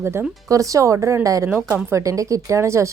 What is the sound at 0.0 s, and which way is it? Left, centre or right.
Speech, right.